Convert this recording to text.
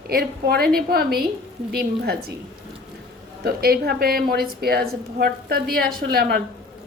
এরপরে নেব আমি ডিম ভাজি। তো এইভাবে মরিচ পেঁয়াজ ভর্তা দিয়ে আসলে আমার